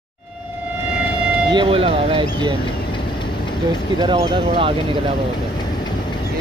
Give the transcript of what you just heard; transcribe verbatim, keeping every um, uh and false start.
ये वो लगा हुआ है H G M जो इसकी तरह होता है, थोड़ा आगे निकला हुआ होता है।